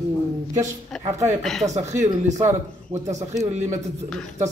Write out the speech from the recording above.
وكشف حقائق التسخير اللي صارت والتسخير اللي ما.